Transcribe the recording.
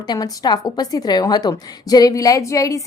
તેમજ સ્ટાફ ઉપસ્થિત રહ્યો હતો. જ્યારે વિલાયત જીઆઈડીસી.